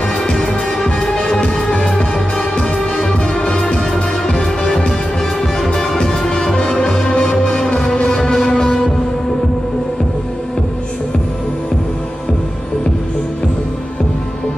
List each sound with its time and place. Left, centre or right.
0.3 s music: centre